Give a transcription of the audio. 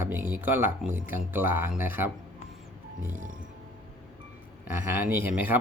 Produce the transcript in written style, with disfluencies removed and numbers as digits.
อย่างนี้ก็หลักหมื่นกลางๆนะครับ นี่ อ่าฮะนี่เห็นไหมครับ